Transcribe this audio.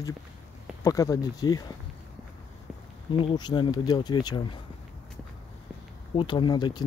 Покатать детей. Ну, лучше, наверное, это делать вечером. Утром надо идти.